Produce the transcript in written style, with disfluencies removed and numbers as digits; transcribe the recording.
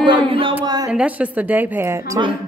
Well, you know what? And that's just a day pad, too.